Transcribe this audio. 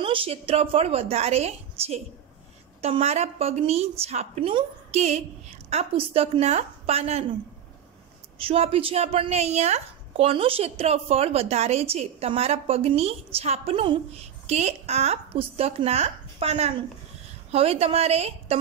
ક્ષેત્રફળ વધારે છે? તમારા પગની છાપનું કે આ પુસ્તકના પાનાનું? શું આપ્યું છે આપણને અહીંયા? કોનું ક્ષેત્રફળ વધારે છે, તમારા પગની છાપનું કે આ પુસ્તકના પાનાનું? હવે તમારે.